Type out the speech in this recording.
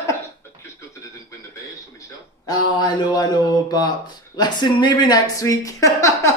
I just gutted I didn't win the beers for myself. Oh, I know, but listen, maybe next week.